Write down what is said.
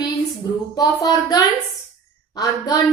Means group of organs. Organ.